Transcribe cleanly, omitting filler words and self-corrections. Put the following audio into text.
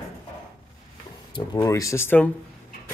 The brewery system.